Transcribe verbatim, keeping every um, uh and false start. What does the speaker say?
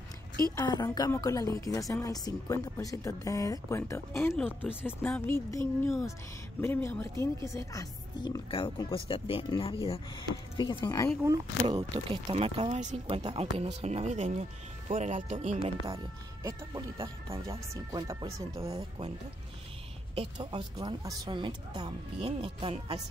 Y arrancamos con la liquidación al cincuenta por ciento de descuento en los dulces navideños. Miren, mis amores, tiene que ser así, marcado con cositas de Navidad. Fíjense, hay algunos productos que están marcados al cincuenta por ciento, aunque no son navideños, por el alto inventario. Estas bolitas están ya al cincuenta por ciento de descuento. Estos Grand Assortment también están al